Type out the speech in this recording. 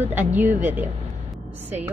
A new video. See you.